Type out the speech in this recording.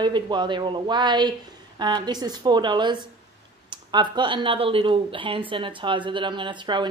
While they're all away. This is $4. I've got another little hand sanitizer that I'm going to throw in.